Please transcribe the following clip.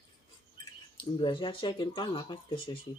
Dua sia ken kang a pat ke sesi.